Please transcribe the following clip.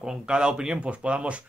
Con cada opinión pues podamos